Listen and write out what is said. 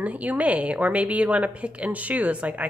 You may, or maybe you'd want to pick and choose. Like I